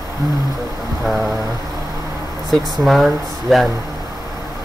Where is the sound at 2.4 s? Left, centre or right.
Centre.